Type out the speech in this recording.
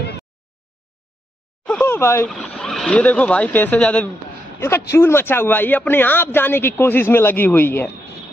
भाई ये देखो भाई कैसे ज्यादा इसका चूल मचा हुआ है, ये अपने आप जाने की कोशिश में लगी हुई है।